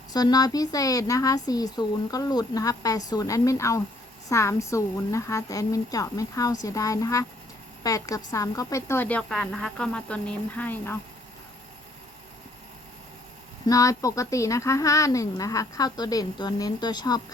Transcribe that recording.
ส่วนนอยพิเศษนะคะ 40 ก็หลุดนะคะ 80แอดมินเอา 30 นะคะ แต่แอดมินเจาะไม่เข้าเสียดายนะคะ 8 กับ 3 ก็เป็นตัวเดียวกันนะคะ ก็มาตัวเน้นให้เนาะ นอยปกตินะคะ 51 นะคะ เข้าตัวเด่นตัวเน้นตัวชอบ